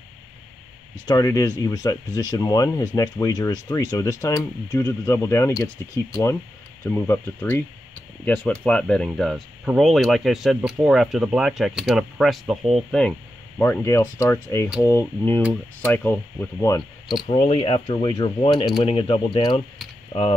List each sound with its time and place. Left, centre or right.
1.0 s speech: centre
6.8 s speech: centre
17.3 s speech: centre